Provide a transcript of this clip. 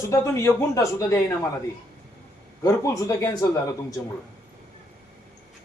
सुद्धा तुम्ही एक गुंठा सुद्धा द्यायना मला ते. घरकुल सुद्धा कॅन्सल झालं तुमच्यामुळं.